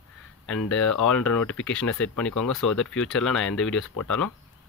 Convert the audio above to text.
And ஆல்ன்ற நோட்டிஃபிகேஷனை set பண்ணிக்கோங்க. So that ஃப்யூச்சரில் நான் எந்த வீடியோஸ் போட்டாலும்.